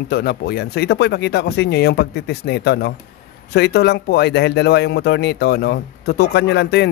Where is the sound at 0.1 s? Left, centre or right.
Left.